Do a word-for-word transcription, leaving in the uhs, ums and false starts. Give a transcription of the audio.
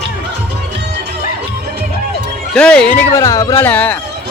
ఏయ్, ఎనికి బరా అబ్రాలే.